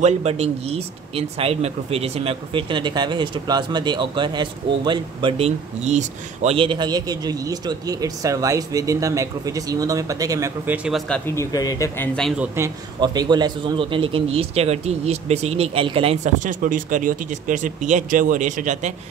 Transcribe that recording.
Oval budding yeast inside macrophage, जैसे macrophage के अंदर दिखाया हुआ है Histoplasma they occur as oval budding yeast. और ये देखा गया कि जो यीस्ट होती है it survives within the macrophages, even though हमें पता है कि मैक्रोफेज के पास काफ़ी डिग्रेडेटिव एंजाइम्स होते हैं और फेगोलाइसोसोम्स होते हैं, लेकिन यीस्ट क्या करती है, यीस्ट बेसिकली एक alkaline substance produce कर रही होती है जिसकी वजह से पीएच जो है वो रेस हो जाता है।